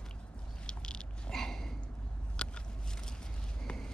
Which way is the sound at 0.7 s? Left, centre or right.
Left.